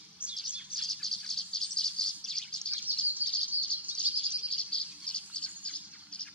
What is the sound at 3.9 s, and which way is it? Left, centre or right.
Bird, right.